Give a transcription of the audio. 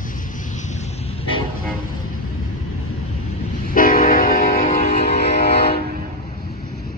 (no speech)